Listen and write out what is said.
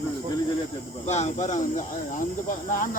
ஜல்லி ஜல்லியா தேடுது பாரு. பாரு, அந்த நான்.